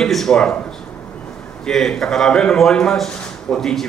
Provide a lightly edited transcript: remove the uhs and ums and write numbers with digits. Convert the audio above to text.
Της χώρας μας. Και καταλαβαίνουμε όλοι μας ότι η